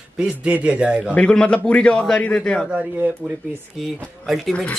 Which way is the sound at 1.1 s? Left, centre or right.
Centre.